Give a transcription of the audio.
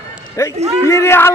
এই।